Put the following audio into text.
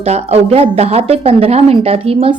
अवघ्या 10 ते 15 मिनिटात ही मस्त.